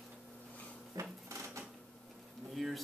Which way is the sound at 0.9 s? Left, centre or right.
Right.